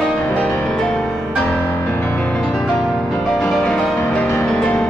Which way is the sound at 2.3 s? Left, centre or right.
Centre.